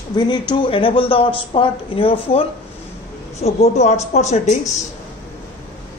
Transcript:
We need to enable the hotspot in your phone. So go to hotspot settings.